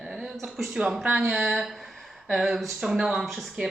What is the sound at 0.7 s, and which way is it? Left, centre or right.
Speech, right.